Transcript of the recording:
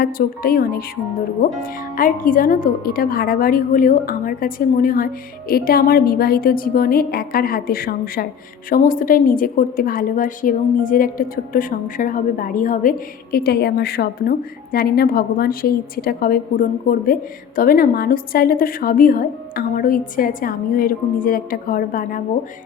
চোখটাই অনেক সুন্দর গো। আর কি জানো তো, এটা ভাড়া বাড়ি হলেও আমার কাছে মনে হয় এটা আমার বিবাহিত জীবনে একার হাতে সংসার। সমস্তটাই নিজে করতে ভালোবাসি এবং নিজের একটা ছোট্ট সংসার হবে, বাড়ি হবে, এটাই আমার স্বপ্ন। জানি না ভগবান সেই ইচ্ছেটা কবে পূরণ করবে, তবে না মানুষ চাইলে তো সবই হয়। আমারও ইচ্ছে আছে আমিও এরকম নিজের একটা ঘর বানাবো।